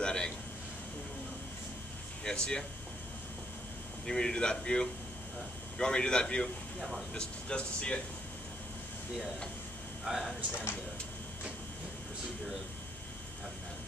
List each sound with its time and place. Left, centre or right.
0.0 s a sound: centre
2.2 s speech: centre
4.0 s speech: centre
6.8 s speech: centre
7.2 s speech: centre
10.0 s speech: centre
10.5 s speech: left